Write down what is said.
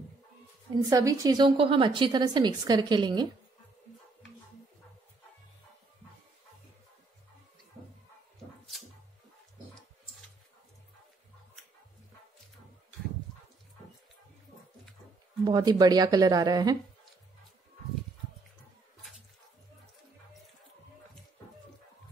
इन सभी चीज़ों को हम अच्छी तरह से मिक्स करके लेंगे। बहुत ही बढ़िया कलर आ रहा है।